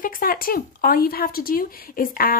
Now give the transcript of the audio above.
Fix that too. All you have to do is add